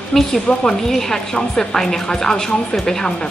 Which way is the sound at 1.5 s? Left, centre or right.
Centre.